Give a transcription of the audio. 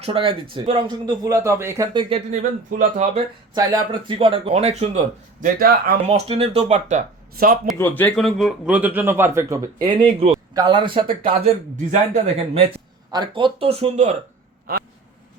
800 টাকায় দিচ্ছে। উপর অংশ কিন্তু ফুলাতে হবে, এখান থেকে কেটে নেবেন, ফুলাতে হবে। চাইলে আপনার থ্রি কোয়ার্টার। অনেক সুন্দর, যেটা মসলিনের দোপাট্টা, সব গ্রোথ, যে কোনো গ্রোথের জন্য পারফেক্ট হবে, এনি গ্রোথ। কালারের সাথে কাজের ডিজাইনটা দেখেন ম্যাচ, আর কত সুন্দর।